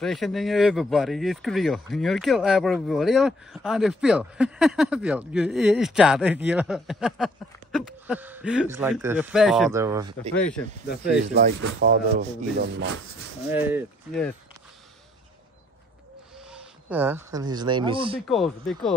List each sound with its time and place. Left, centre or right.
0.0 s speech: centre
11.3 s rub: right
13.5 s speech: centre
16.9 s speech: centre
18.3 s speech: centre